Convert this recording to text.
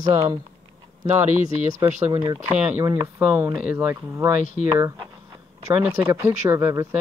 Not easy, especially when your phone is like right here, trying to take a picture of everything.